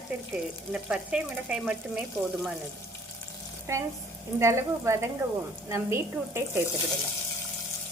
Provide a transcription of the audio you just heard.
இந்த பச்சை மிளகாய் மட்டுமே போதுமானது. ஃப்ரெண்ட்ஸ், இந்த அளவு வதங்கவும் நாம் பீட்ரூட்டை சேர்த்து விடலாம்.